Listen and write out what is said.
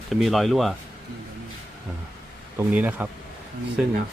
จะมีรอยรั่ว ตรงนี้นะครับ ซึ่ง